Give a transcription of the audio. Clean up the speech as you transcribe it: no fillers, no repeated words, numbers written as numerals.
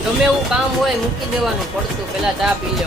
ગમે એવું કામ હોય મૂકી દેવાનું પડતું, પેલા ચા પી.